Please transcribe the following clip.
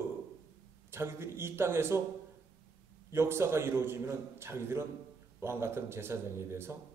자기들이 이 땅에서 역사가 이루어지면 자기들은 왕 같은 제사장에 대해서.